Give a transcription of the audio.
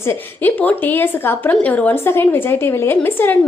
இப்போ டிஎஸ்க்கு அப்புறம் இவர் once again Vijay டிவிலேயே mister and